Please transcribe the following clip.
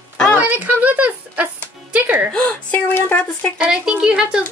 Oh, and it comes with a sticker. Sticker, we don't throw out the sticker. And I think you have to.